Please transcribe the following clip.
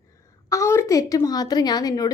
ആ ഒരു തെറ്റ് മാത്രം ഞാൻ നിന്നോട്.